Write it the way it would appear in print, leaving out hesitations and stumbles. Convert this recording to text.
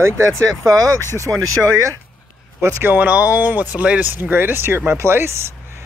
I think that's it, folks. Just wanted to show you what's going on, what's the latest and greatest here at my place.